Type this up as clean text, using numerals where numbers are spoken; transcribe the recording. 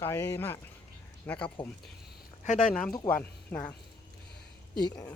กลมาก นะครับผม ให้ได้น้ำทุกวันนะ อีก